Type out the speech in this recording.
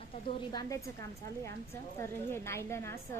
आता दोरी बांधायचं काम चालू आहे आमचं. तर हे नायलन असं.